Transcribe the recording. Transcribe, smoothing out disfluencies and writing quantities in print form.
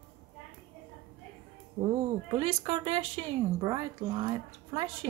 Ooh, police car dashing, bright light flashing.